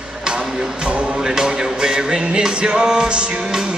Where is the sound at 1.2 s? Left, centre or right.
Centre.